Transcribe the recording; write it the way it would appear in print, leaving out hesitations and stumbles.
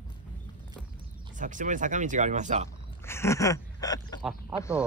佐久島に坂道がありました。あと。